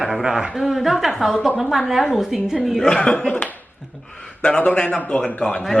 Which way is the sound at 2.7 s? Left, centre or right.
Centre.